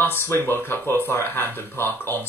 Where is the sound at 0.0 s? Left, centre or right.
Left.